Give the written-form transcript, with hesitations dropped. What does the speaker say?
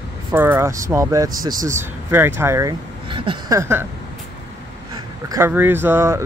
For small bits, this is very tiring. Recovery is